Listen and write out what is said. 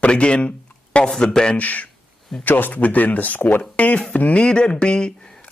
But again, off the bench, just within the squad. If needed be.